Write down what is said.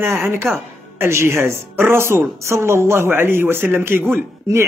عنك الجهاز. الرسول صلى الله عليه وسلم كيقول: